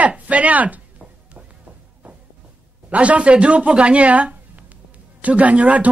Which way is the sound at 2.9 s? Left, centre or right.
Right.